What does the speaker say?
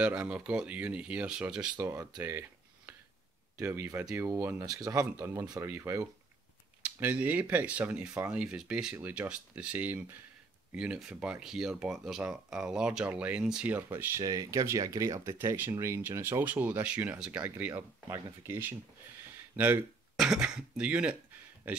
And I've got the unit here, so I just thought I'd do a wee video on this because I haven't done one for a wee while. Now the Apexx 75 is basically just the same unit for back here, but there's a larger lens here which gives you a greater detection range, and it's also, this unit has got a greater magnification. Now the unit is